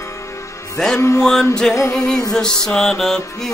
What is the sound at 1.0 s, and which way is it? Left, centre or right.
Music, left.